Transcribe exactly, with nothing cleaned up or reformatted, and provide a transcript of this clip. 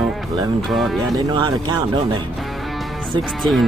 eleven, twelve. Yeah, they know how to count, don't they? sixteen.